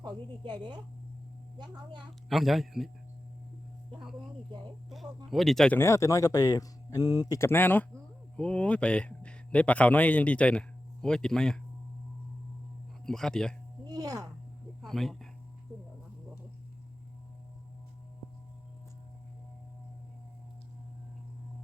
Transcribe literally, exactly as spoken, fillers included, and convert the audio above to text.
เขาอยู่ดีใจเด้ ยังเขาเนี่ย เอายายอันนี้ ยังเขาก็ยังดีใจทุกคนนะ โอ้ยดีใจจังเนี้ยแต่น้อยก็ไปอันติดกับหน้าเนาะ อืม โอ้ยไปได้ปลาขาวน้อยยังดีใจนะโอ้ยติดไหมอ่ะ บ่คาดเตีย เนี่ย ไม่ ขึ้นแล้วนะบอก